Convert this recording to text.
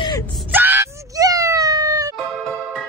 Stop! Scared!